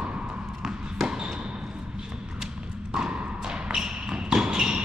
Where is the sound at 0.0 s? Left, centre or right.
Centre.